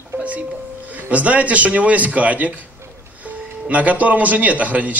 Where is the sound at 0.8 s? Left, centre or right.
Right.